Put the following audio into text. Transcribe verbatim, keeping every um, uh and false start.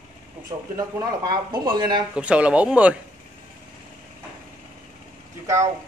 Cục sụt trên nó của nó là ba bốn mươi nha anh em. Cục sù là bốn mươi. Chiều cao.